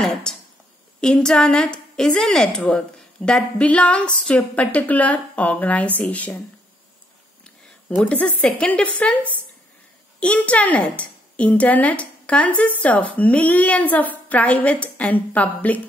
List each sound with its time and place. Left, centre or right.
0.3 s a woman's voice: centre; by 6.4 s left
8.0 s a woman's voice: left